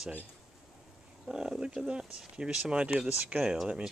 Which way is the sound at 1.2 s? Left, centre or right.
Centre.